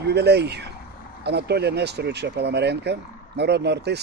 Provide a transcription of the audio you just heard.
Ювілей Анатолія Несторовича Паламаренка, народного артиста.